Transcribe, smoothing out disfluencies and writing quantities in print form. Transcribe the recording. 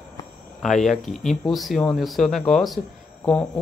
Aí aqui, impulsione o seu negócio com o